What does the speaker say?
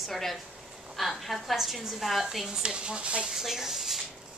Sort of have questions about things that weren't quite clear?